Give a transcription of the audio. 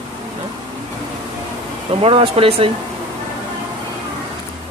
Né? Então bora lá escolher isso aí.